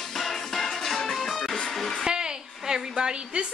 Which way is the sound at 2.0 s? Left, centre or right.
Centre.